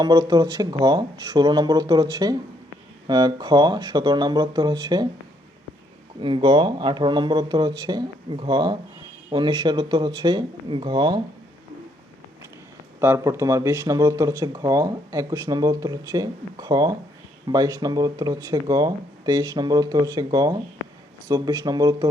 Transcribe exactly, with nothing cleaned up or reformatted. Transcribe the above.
নম্বর উত্তর হচ্ছে ঘ, ষোলো নম্বর উত্তর হচ্ছে খ, সতেরো নম্বর উত্তর হচ্ছে গ, আঠারো নম্বর উত্তর হচ্ছে ঘ, উনিশের উত্তর হচ্ছে ঘ, তারপর তোমার বিশ নম্বর উত্তর হচ্ছে ঘ, একুশ নম্বর উত্তর হচ্ছে খ, বাইশ নম্বর উত্তর হচ্ছে গ, তেইশ নম্বর উত্তর হচ্ছে গ, চব্বিশ নম্বর উত্তর।